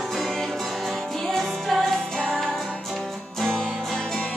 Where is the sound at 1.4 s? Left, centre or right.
Centre.